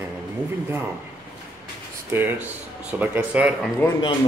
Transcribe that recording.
And moving down stairs. So like I said, I'm going down.